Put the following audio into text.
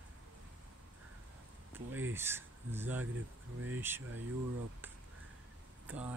Place Zagreb, Croatia, Europe. Time.